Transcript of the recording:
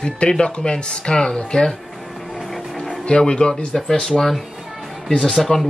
Three documents scan, okay? Here we go. This is the first one. This is the second.